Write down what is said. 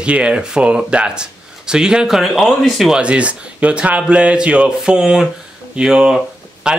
Here for that. So you can connect all these devices, your tablet, your phone, your